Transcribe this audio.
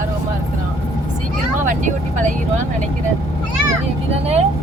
ஆர்வமாக இருக்கிறான். சீக்கிரமாக வண்டி ஓட்டி பழகிடுவான்னு நினைக்கிறேன். சரி, எப்படிதானே?